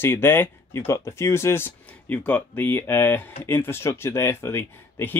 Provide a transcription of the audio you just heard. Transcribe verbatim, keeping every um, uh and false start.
See there, you've got the fuses, you've got the uh, infrastructure there for the, the heat.